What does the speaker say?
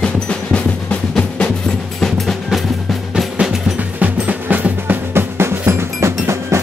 (no speech)